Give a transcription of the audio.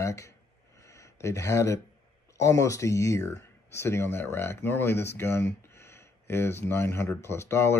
They'd had it almost a year sitting on that rack. Normally this gun is $900 plus.